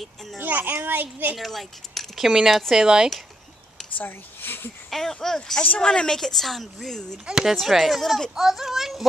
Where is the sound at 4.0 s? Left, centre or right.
Left.